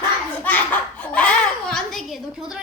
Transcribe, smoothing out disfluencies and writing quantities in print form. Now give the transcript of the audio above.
안 되게. 너 겨드랑이.